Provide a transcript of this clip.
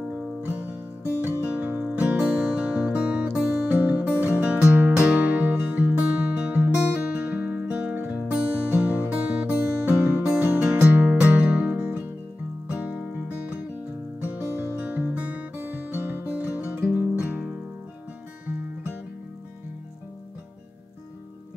(no speech)